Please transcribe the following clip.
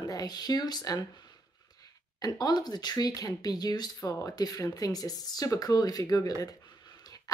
They're huge, and all of the tree can be used for different things. It's super cool if you Google it.